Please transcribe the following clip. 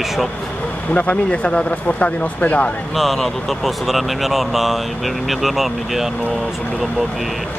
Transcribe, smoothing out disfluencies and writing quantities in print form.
Shock. Una famiglia è stata trasportata in ospedale? No, no, tutto a posto, tranne mia nonna, i miei due nonni che hanno subito un po' di